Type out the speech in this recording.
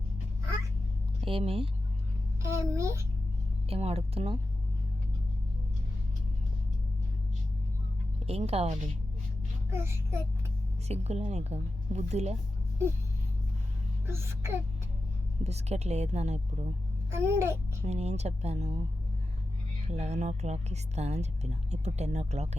ఏమి? ఏమి? ఏమో అడుగుతున్నావు? ఏం కావాలి? బిస్కెట్. సిగ్గులే నీకు, బుద్ధులే. బిస్కెట్. బిస్కెట్ లేదు నాన్న ఇప్పుడు. ఉంది. నేనేం చెప్పాను? 11 ఓ క్లాక్ ఇస్తానని చెప్పిన. ఇప్పుడు 10 ఓ క్లాక్.